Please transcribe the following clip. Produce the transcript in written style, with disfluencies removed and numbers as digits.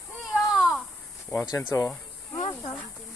是哦。往前走。